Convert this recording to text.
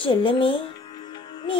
செல்லமே, நீ.